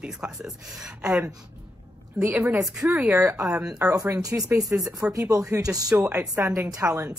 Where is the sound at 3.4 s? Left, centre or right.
Centre.